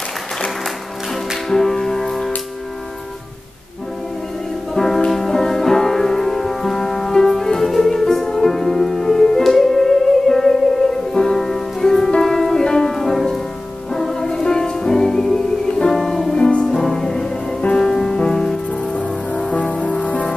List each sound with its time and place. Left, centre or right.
1.5 s music: centre
4.7 s music: centre
16.3 s music: centre
16.6 s music: centre
18.9 s music: left